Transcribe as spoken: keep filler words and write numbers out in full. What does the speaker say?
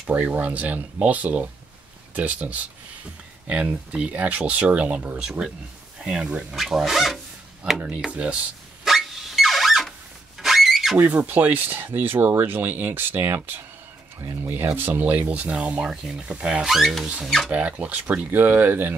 Spray runs in most of the distance, and the actual serial number is written, handwritten across it underneath this. We've replaced, these were originally ink stamped, and we have some labels now marking the capacitors, and the back looks pretty good, and